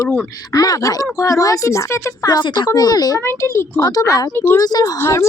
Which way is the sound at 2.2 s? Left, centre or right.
Left.